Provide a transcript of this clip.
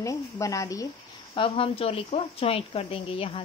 बना दिए। अब हम चोली को जॉइंट कर देंगे यहाँ।